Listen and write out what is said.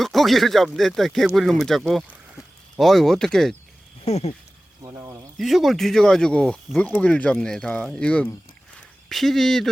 물고기를 잡네. 딱 개구리는 못 잡고. 어이, 어떻게 뭐 나오나? 이쪽을 뒤져가지고 물고기를 잡네 다. 이거 피리도.